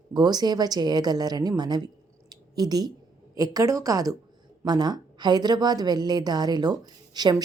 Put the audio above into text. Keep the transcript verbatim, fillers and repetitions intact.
గోసేవ చేయగలరని మనవి. ఇది ఎక్కడో కాదు, మన హైదరాబాద్ వెళ్ళే దారిలో. శంష.